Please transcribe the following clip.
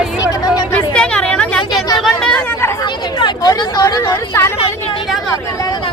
Mistake അറിയണം. ഞങ്ങൾക്ക് എന്തുകൊണ്ട് ഒരു സ്ഥാനം പോലും കിട്ടിയില്ല എന്ന് അറിയണം.